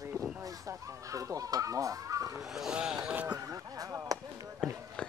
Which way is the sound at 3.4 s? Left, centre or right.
Right.